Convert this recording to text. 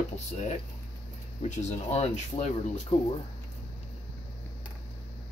Triple sec, which is an orange flavored liqueur.